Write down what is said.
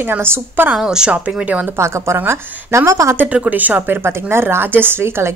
அந்த சூப்பரான ஒரு ஷாப்பிங் வீடியோ வந்து பார்க்க போகிறோங்க. நம்ம பார்த்துட்டு இருக்கக்கூடிய ஷாப் பேர் பார்த்தீங்கன்னா ராஜஸ்ரீ.